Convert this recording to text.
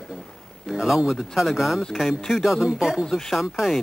Along with the telegrams came 24 bottles of champagne.